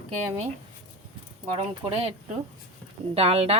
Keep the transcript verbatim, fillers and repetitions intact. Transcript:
আমি গরম করে একটু ডালডা।